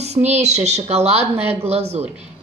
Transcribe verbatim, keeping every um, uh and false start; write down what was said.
Вкуснейшая шоколадная глазурь.